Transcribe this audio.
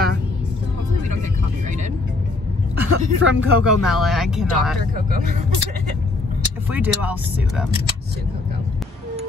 Hopefully we don't get copyrighted. From CoComelon, I cannot. Dr. Coco. If we do, I'll sue them. Sue Coco.